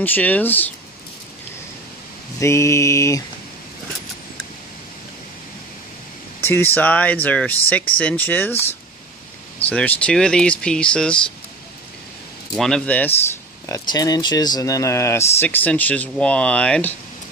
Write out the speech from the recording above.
Inches. The two sides are 6 inches. So there's two of these pieces, one of this, 10 inches, and then 6 inches wide.